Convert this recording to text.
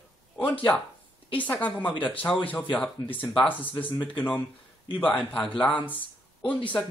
Und ja, ich sag einfach mal wieder ciao. Ich hoffe, ihr habt ein bisschen Basiswissen mitgenommen über ein paar Clans. Und ich sag